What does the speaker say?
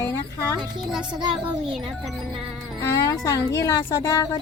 นะคะ แต่ที่ลาซาด้าก็มีนะแต่มันนาน สั่งที่ Lazada ก็